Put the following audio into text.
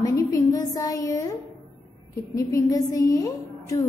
Many fingers are here? कितनी fingers हैं ये? 2.